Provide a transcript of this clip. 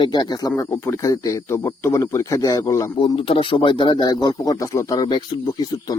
গেছিলাম পরীক্ষা দিতে, তো বর্তমানে পরীক্ষা দিয়ে পড়লাম। বন্ধু তারা সবাই দাঁড়ায় দাঁড়ায় গল্প করতেছিল, তারা ব্যাগ ছুটবো কি ছুটতো।